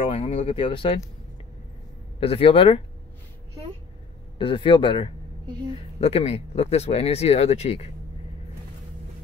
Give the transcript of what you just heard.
Growing. Let me look at the other side. Does it feel better? Hmm? Does it feel better? Mm-hmm. Look at me. Look this way. I need to see the other cheek.